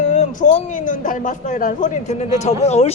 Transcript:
부엉이 눈 닮았어요라는 소리 듣는데 저분.